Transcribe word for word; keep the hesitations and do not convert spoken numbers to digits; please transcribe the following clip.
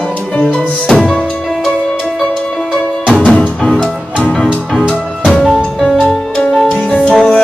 Will stop. Before.